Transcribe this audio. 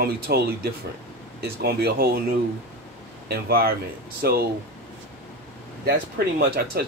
Be totally different. It's going to be a whole new environment. So that's pretty much, I touched.